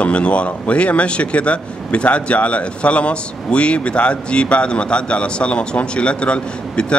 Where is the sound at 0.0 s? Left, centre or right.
Left.